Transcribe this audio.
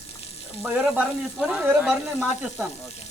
వేరే బర్రెని తీసుకొని వేరే బర్రెని మార్చిస్తాను.